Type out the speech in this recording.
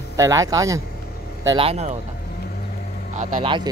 Tay lái có nha. Tay lái nó rồi ta. Tay lái.